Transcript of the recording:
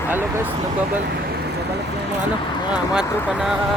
Hello guys, nagbabalot yung mga ano, mga tropa na.